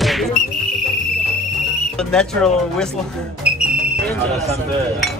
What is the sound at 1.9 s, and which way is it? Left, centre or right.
Speech, centre.